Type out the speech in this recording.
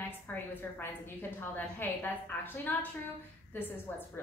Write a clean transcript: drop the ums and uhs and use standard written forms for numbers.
Next party with your friends and you can tell them, hey, that's actually not true. This is what's real.